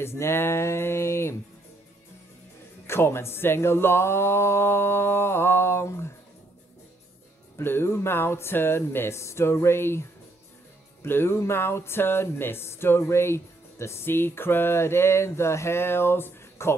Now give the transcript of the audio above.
His name. Come and sing along. Blue Mountain Mystery. Blue Mountain Mystery. The secret in the hills. Come.